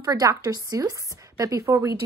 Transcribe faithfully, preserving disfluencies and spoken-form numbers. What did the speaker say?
For Doctor Seuss, but before we do